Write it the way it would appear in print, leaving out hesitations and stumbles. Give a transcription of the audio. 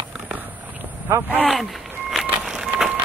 And.